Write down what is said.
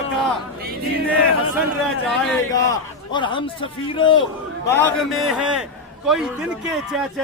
का दीने हसन रह जाएगा। और हम सफीरो बाग में हैं, कोई दिन के चहचहे।